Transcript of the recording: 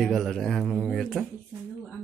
Colour आमा हेर त।